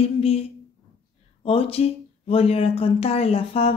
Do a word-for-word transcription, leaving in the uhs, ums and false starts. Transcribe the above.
Bimbi, oggi voglio raccontare la favola.